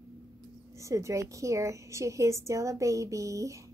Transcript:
So Drake here, he's still a baby.